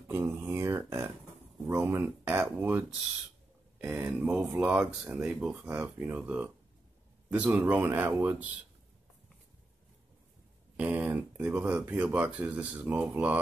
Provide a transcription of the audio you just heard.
Looking here at Roman Atwood's and MoVlogs, and they both have, you know, this one's Roman Atwood's, and they both have the PO boxes. This is MoVlog.